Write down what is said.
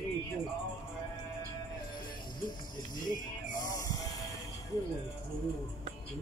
Первое СВО.